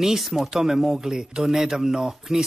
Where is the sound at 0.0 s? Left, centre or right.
Centre.